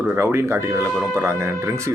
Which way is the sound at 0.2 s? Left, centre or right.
Right.